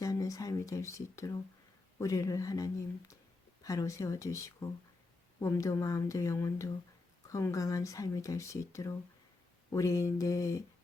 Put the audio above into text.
않는 삶이 될 수 있도록 우리를 하나님 바로 세워주시고 몸도 마음도 영혼도 건강한 삶이 될 수 있도록 우리 내